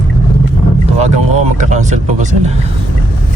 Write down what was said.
Tawagan ko, magka-cancel pa ba sila?